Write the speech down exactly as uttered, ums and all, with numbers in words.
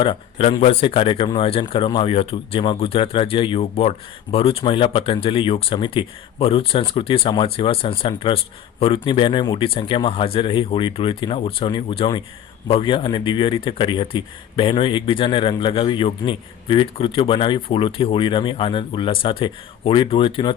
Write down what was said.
દ્વારા રંગબરસે કાર્યક્રમનું આયોજન કરવામાં આવ્યું હતું, જેમાં ગુજરાત રાજ્ય યોગ બોર્ડ, ભરૂચ મહિલા પતંજલિ યોગ સમિતિ, ભરૂચ સંસ્કૃતિ સમાજ સેવા સંસ્થાન ટ્રસ્ટ ભરૂચની બહેનોએ મોટી સંખ્યામાં હાજર રહી હોળી ધૂળેટીના ઉત્સવની ઉજવણી ભવ્ય અને દિવ્ય રીતે કરી હતી. બહેનોએ એકબીજાને રંગ લગાવી, યોગની વિવિધ કૃતિઓ બનાવી, ફૂલોથી હોળી રમી આનંદ ઉલ્લાસ સાથે હોળી ધૂળેટીનો.